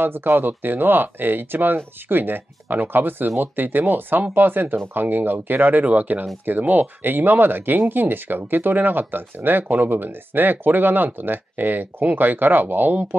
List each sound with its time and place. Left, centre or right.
0.0 s speech: right